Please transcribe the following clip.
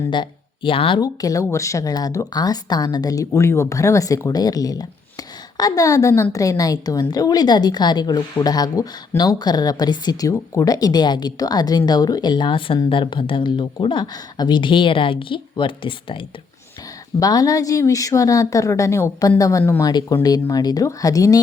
ಯಾರೂ ಕೆಲವು ವರ್ಷಗಳಾದರೂ ಆ ಸ್ಥಾನದಲ್ಲಿ ಉಳಿಯುವ ಭರವಸೆ ಕೂಡ ಇರಲಿಲ್ಲ. ಅದಾದ ನಂತರ ಏನಾಯಿತು ಅಂದರೆ, ಉಳಿದ ಅಧಿಕಾರಿಗಳು ಕೂಡ ಹಾಗೂ ನೌಕರರ ಪರಿಸ್ಥಿತಿಯು ಕೂಡ ಇದೇ ಆಗಿತ್ತು. ಆದ್ದರಿಂದ ಅವರು ಎಲ್ಲ ಸಂದರ್ಭದಲ್ಲೂ ಕೂಡ ವಿಧೇಯರಾಗಿ ವರ್ತಿಸ್ತಾ ಇದ್ದರು. ಬಾಲಾಜಿ ವಿಶ್ವನಾಥರೊಡನೆ ಒಪ್ಪಂದವನ್ನು ಮಾಡಿಕೊಂಡು ಏನು ಮಾಡಿದರು?